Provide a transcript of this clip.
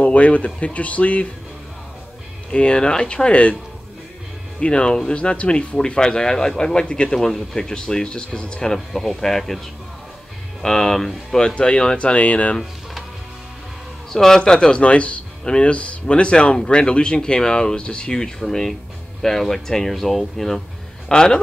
Away with the picture sleeve. And I try to, you know, there's not too many 45s. I like to get the ones with picture sleeves just because it's kind of the whole package. But you know, that's on A&M. So I thought that was nice. I mean, when this album, Grand Illusion, came out, it was just huge for me. Back I was like 10 years old, you know. Another